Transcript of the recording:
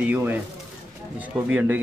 दिए हुए हैं, इसको भी अंडे।